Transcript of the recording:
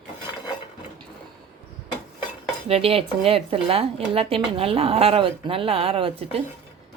Ready ஆயிடுச்சுங்க, எடுத்துடலாம். எல்லாத்தையுமே நல்லா ஆற வச்சுட்டு.